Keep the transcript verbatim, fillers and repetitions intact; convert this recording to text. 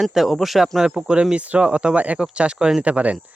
তাই অবশ্যই আপনারা পুকুরে মিশ্র অথবা একক চাষ করে নিতে পারেন।